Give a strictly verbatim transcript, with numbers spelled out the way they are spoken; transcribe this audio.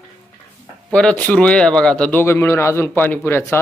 परत सुरू आहे बघा आता दोघं मिळून अजून पाणीपुऱ्या.